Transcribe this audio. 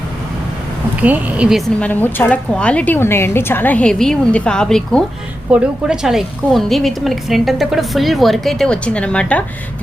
Okay, ఇవి అసలు మనము చాలా క్వాలిటీ ఉన్నాయండి. చాలా హెవీ ఉంది ఫ్యాబ్రిక్, పొడవు కూడా చాలా ఎక్కువ ఉంది. విత్ మనకి ఫ్రంట్ అంతా కూడా ఫుల్ వర్క్ అయితే వచ్చిందనమాట.